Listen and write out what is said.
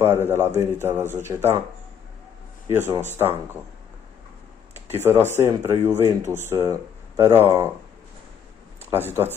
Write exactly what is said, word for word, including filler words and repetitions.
Della vendita della società. Io sono stanco. Tiferò sempre Juventus, però la situazione.